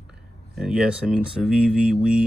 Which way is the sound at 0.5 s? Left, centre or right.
Centre.